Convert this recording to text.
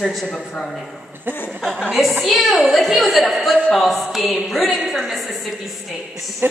Search of a pronoun. Miss you, like he was at a football game rooting for Mississippi State.